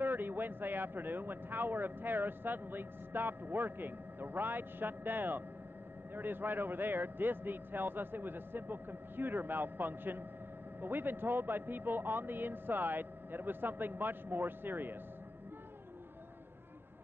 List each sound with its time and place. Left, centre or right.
0.0 s a man's voice: right